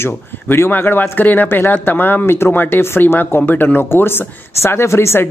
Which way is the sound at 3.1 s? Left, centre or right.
Left.